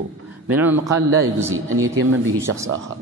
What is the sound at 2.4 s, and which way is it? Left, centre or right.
Speech, centre.